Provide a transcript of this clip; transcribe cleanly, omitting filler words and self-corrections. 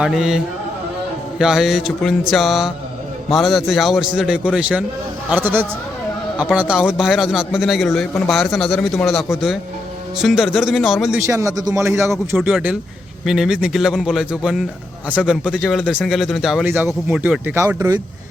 आणि हे आहे चिपळूणच्या महाराजाचं ह्या वर्षीचं डेकोरेशन. अर्थातच आपण आता आहोत बाहेर, अजून आतमध्ये नाही गेलेलो आहे, पण बाहेरचा नजारा मी तुम्हाला दाखवतोय. सुंदर. जर तुम्ही नॉर्मल दिवशी आला ना तर तुम्हाला ही जागा खूप छोटी वाटेल. मी नेहमीच निखिलला पण बोलायचो, पण असं गणपतीच्या वेळेला दर्शन केलं होतं ना, त्यावेळेला ही जागा खूप मोठी वाटते. काय वाटतं रोहित?